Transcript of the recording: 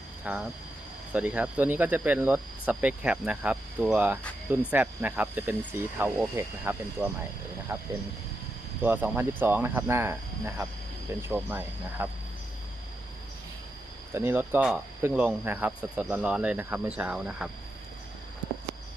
ครับ สวัสดีครับ ตัวนี้ก็จะเป็นรถสเปคแคปนะครับ ตัวรุ่น Z นะครับ จะเป็นสีเทาโอเพกนะครับ เป็นตัวใหม่เลยนะครับ เป็น ตัว 2012 นะครับ หน้านะครับ เป็นโฉมใหม่นะครับ ตอนนี้รถก็เพิ่งลงนะครับ สดๆร้อนๆเลยนะครับ เมื่อเช้านะครับ